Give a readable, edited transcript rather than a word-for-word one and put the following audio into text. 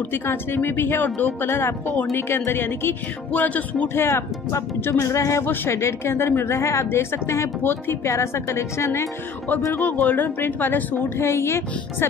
कुर्ती कांचली में भी है और दो कलर आपको ओढ़ने के अंदर, यानी कि पूरा जो सूट है आप जो मिल रहा है वो शेडेड के अंदर मिल रहा है। आप देख सकते हैं बहुत ही प्यारा सा कलेक्शन है और बिल्कुल गोल्डन प्रिंट वाले सूट है ये।